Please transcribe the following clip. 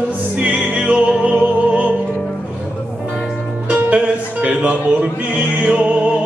Es que el amor mío.